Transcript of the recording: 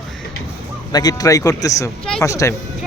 নাকি ট্রাই করতেছো? First time?